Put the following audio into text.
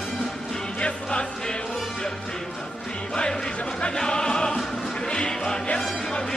И неслась неудержимо гривой рыжего коня. Грива, нет.